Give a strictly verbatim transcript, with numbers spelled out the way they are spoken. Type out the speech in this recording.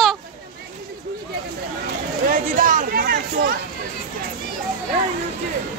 এই দিদার।